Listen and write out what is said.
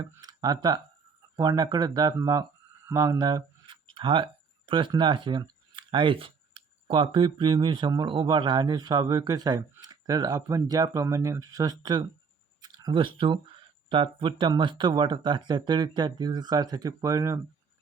आता कोणाकडे दाद मागणार हा प्रश्न आहेच. कॉफी प्रेमीसमोर उभा राहणे स्वाभाविकच आहे. तर आपण ज्याप्रमाणे स्वस्त वस्तू तात्पुरत्या मस्त वाटत असल्या तरी त्या दीर्घकाळासाठी परिणाम.